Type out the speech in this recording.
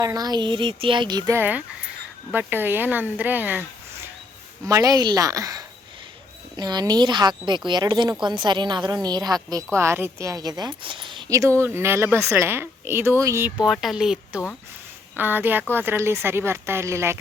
ಈ ರೀತಿಯಾಗಿದೆ. ಬಟ್ ಏನಂದರೆ ಮಳೆ ಇಲ್ಲ, ನೀರು ಹಾಕಬೇಕು, 2 ದಿನಕ್ಕೊಂದು ಸರಿನಾದರೂ ನೀರು ಹಾಕಬೇಕು, ಆ ರೀತಿಯಾಗಿದೆ. ಇದು ನೆಲಬಸಳೆ, ಇದು ಈ ಪಾಟಲ್ಲಿ ಇತ್ತು, ಅದು ಯಾಕೋ ಅದರಲ್ಲಿ ಸರಿ ಬರ್ತಾ ಇರಲಿಲ್ಲ.